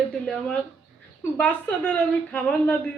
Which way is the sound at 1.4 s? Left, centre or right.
Left.